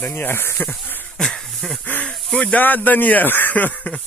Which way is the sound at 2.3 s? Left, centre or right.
Left.